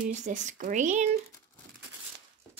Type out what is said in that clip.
Use this green.